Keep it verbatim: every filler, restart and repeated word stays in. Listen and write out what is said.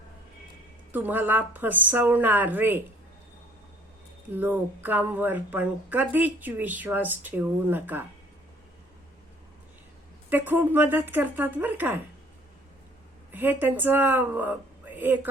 तुम्हाला फसवणारे लोकांवर पण कधीच विश्वास ठेवू नका. ते खूप मदत करतात बरं का. हे त्यांचं एक.